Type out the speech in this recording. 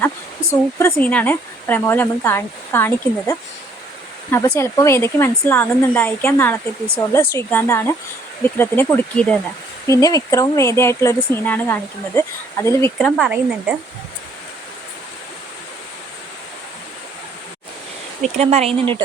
Super സീനാണ് പ്രമോയിൽ നമുക്ക് കാണിക്കുന്നത്. അപ്പോൾ ചിലപ്പോൾ വേദയ്ക്ക് മനസ്സിലാകുന്നുണ്ടായിരിക്കാം നാളത്തെ എപ്പിസോഡിൽ ശ്രീകാന്താണ് വിക്രത്തിനെ കുടുക്കിയതെന്ന്. പിന്നെ വിക്രവും വേദയായിട്ടുള്ളൊരു സീനാണ് കാണിക്കുന്നത്. അതിൽ വിക്രം പറയുന്നുണ്ട് കേട്ടോ.